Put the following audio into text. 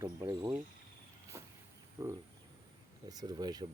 রোববারে ভুঁই। ছোটো ভাই সব।